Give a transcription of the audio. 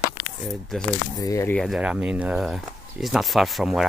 The area that I'm in is not far from where